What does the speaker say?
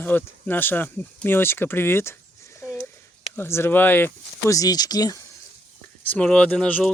От наша Мілочка, привіт. Привіт. Зриває козічки, смородина жовта.